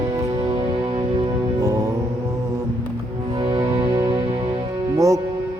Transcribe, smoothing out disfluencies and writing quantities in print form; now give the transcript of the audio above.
Om.